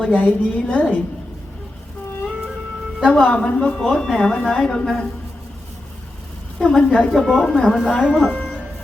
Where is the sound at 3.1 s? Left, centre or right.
Centre.